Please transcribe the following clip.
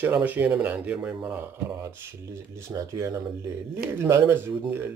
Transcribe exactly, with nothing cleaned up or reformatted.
راه ماشي أنا من عندي، المهم راه راه هادشي اللي اللي سمعتو أنا من اللي, اللي المعلومات زودني.